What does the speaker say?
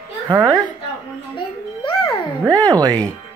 Huh? Really?